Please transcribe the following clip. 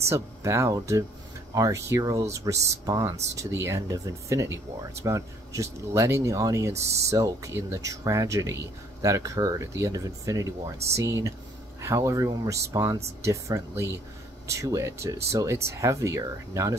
About our hero's response to the end of Infinity War. It's about just letting the audience soak in the tragedy that occurred at the end of Infinity War and seeing how everyone responds differently to it. So it's heavier, not